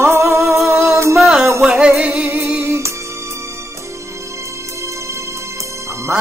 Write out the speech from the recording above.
On my way.